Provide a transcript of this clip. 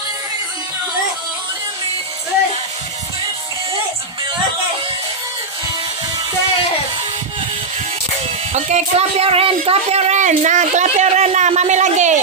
Okay, clap your hand, clap your hand. Nah, clap your hand. Nah, Mami lagi.